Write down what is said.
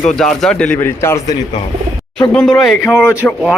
তো যার যার ডেলিভারি চার্জ দিয়ে নিতে হবে। দর্শক বন্ধুরা, এখানে রয়েছে।